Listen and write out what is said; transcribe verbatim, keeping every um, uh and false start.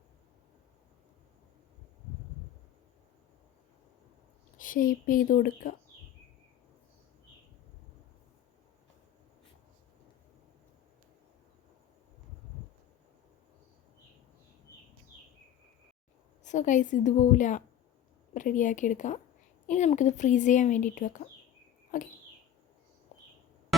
Shape ചെയ്ത് കൊടുക്കുക. So guys, ഇതുപോലെ റെഡിയാക്കി എടുക്കാം. ഇനി നമുക്കിത് ഫ്രീസ് ചെയ്യാൻ വേണ്ടിയിട്ട് വെക്കാം. ഓക്കെ.